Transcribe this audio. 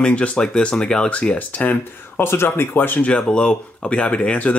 Just like this on the Galaxy S10. Also, drop any questions you have below. I'll be happy to answer them.